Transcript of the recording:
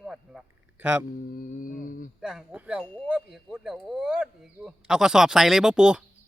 งวดนั่นล่ะ ครับ แต่หังอุบแล้วอุบอีก อุบแล้วอุบอีกอยู่ เอากระสอบใส่เลยบ่ปู่